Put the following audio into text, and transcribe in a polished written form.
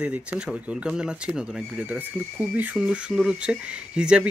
দেখছেন সবাইকে welcome জানাচ্ছি নতুন এক ভিডিওতে। আজকে কিন্তু খুবই সুন্দর সুন্দর হচ্ছে হিজাবি।